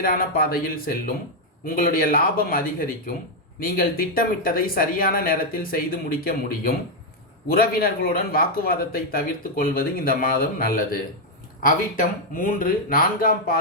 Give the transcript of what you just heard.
சீரான பாதையில் செல்லும். உங்களுடைய லாபம் அதிகரிக்கும். நீங்கள் திட்டமிட்டதை சரியான நேரத்தில் செய்து முடிக்க முடியும். உறவினர்களுடன் வாக்குவாதத்தை தவிர்த்து கொள்வது இந்த மாதம் நல்லது. அவிட்டம் 3 4ஆம்.